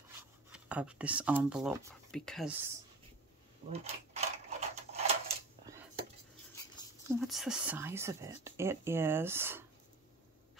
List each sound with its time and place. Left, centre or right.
0.5 s a woman's voice: centre
3.7 s a sound: centre
7.1 s a woman's voice: centre